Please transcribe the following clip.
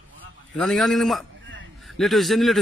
Running, running, late হয়েছে, late.